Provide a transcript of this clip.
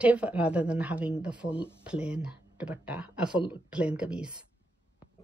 Rather than having the full plain dupatta, a full plain kameez.